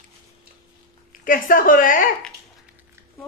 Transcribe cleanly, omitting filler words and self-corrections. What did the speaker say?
कैसा हो रहा है?